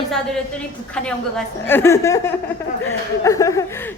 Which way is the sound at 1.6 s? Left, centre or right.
Centre.